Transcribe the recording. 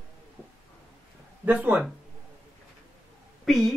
This one, P.